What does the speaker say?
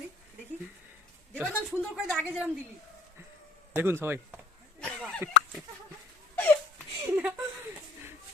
দেখি দেবদান সুন্দর করে দে, আগে যেরকম দিলি। দেখুন সবাই।